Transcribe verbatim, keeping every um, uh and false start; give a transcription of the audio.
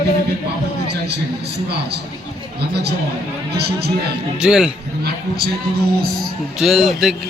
পা ফেলতে চাইছেন সুরাজ, নানা জয়, উদ্দেশ্য জুয়েল। জুয়েল। মার্ক করছে কুনুস। জুয়েল থেকে।